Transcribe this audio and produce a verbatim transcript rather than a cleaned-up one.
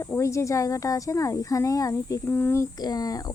ওই যে জায়গাটা আছে না, এখানে আমি পিকনিক।